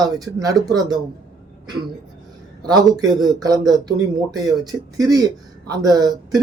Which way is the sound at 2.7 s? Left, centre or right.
Centre.